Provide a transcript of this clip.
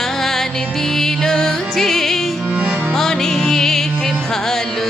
দিল যে অনেক ভালো।